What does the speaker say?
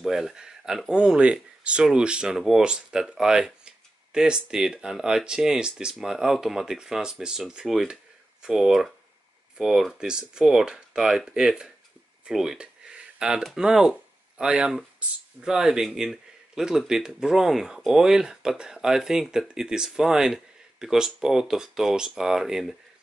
Well. And only solution was that I tested and I changed this my automatic transmission fluid for this Ford Type F fluid. And now I am driving in little bit wrong oil, but I think that it is fine because both of those are in